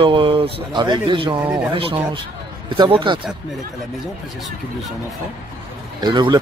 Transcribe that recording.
Heureuse, avec des gens, on échange. Elle est avocate. Mais elle est à la maison parce qu'elle s'occupe de son enfant. Elle ne voulait